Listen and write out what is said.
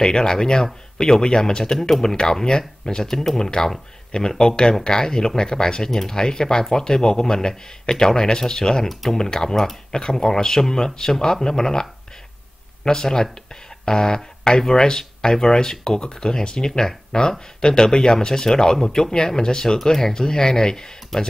Trị nó lại với nhau. Ví dụ bây giờ mình sẽ tính trung bình cộng nhé, mình sẽ tính trung bình cộng thì mình ok một cái thì lúc này các bạn sẽ nhìn thấy cái pivot table của mình này, cái chỗ này nó sẽ sửa thành trung bình cộng rồi, nó không còn là sum nữa, sum of nữa mà nó sẽ là average của cái cửa hàng thứ nhất này. Đó, tương tự bây giờ mình sẽ sửa đổi một chút nhé, mình sẽ sửa cửa hàng thứ hai này, mình.